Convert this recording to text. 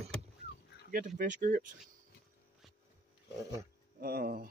You got the fish grips? Uh-uh.